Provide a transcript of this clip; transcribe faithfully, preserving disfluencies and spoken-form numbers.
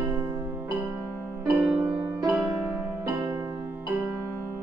(no speech)